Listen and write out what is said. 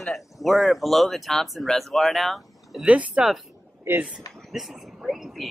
We're below the Thompson Reservoir now. This is crazy.